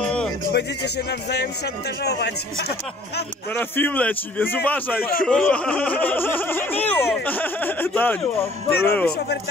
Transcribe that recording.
Będziecie się nawzajem szantażować. Teraz film leci, więc uważaj, kurwa. Nie było! Tak, nie było. Ty robisz.